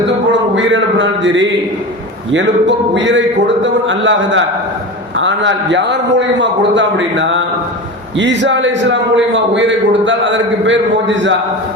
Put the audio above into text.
போன உயிர் எழுப்பினாலும் சரி, எழுப்ப உயிரை கொடுத்தவன் அல்லாஹ் தான். ஆனால் யார் மூலியமா கொடுத்தா அப்படின்னா, ஈசா அலைஹிஸ்ஸலாம் மூலியமா உயிரை கொடுத்தால் அதற்கு பேர் மோஜிசா.